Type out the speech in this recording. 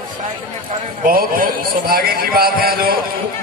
बहुत सौभाग्य की बात है जो।